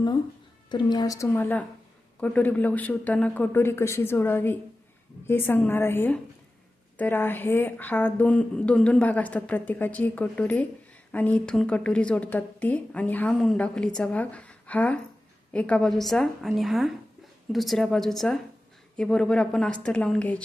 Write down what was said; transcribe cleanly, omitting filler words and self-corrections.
तर मी आज तुम्हाला कटोरी ब्लाऊज शिवताना कटोरी कशी जोडावी हे सांगणार आहे. तर आहे हा दोन दोन दोन भाग असतात प्रत्येकाची कटोरी आणि इथून कटोरी जोडतात ती, आणि हा मुंडाखोलीचा भाग, हा एका बाजूचा आणि हा दुसऱ्या बाजूचा, हे बरोबर आपण अस्तर लावून घ्यायचे.